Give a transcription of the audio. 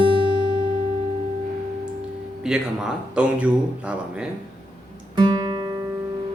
ပြီးတဲ့အခါမှာ3ကြိုးလာပါမယ်။